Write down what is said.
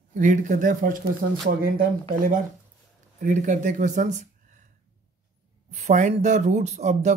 Read करते हैं first question को अगेन टाइम, पहले बार रीड करते हैं questions. Find the roots of the